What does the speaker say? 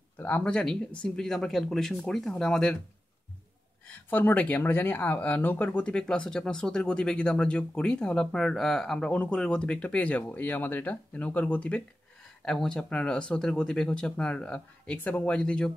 তাহলে আমরা জানি, সিম্পলি যদি আমরা ক্যালকুলেশন করি তাহলে আমাদের ফর্মুলাটা কি আমরা জানি, নৌকার গতিবেগ প্লাস হচ্ছে আপনার স্রোতের গতিবেগ যদি আমরা যোগ করি তাহলে আপনার আমরা অনুকূলের গতিবেগটা পেয়ে যাব। এই আমাদের এটা নৌকার গতিবেগ এবং হচ্ছে আপনার স্রোতের গতিবেগ হচ্ছে আপনার এক্স এবং ওয়াই যদি যোগ